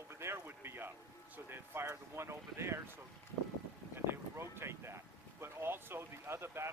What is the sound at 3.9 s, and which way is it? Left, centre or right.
Speech, right.